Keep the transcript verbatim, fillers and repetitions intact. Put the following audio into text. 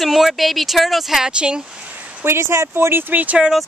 Some more baby turtles hatching. We just had forty-three turtles.